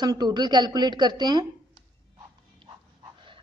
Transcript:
हम total calculate करते हैं।